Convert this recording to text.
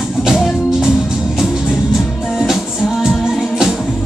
Remember the time.